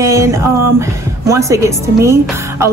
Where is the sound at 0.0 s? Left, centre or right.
Centre.